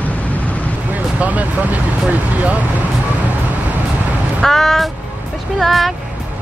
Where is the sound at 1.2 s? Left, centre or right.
Right.